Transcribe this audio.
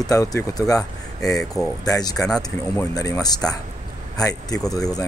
歌うということが、こう大事かなというふうに思うようになりました。はい、ということでございます。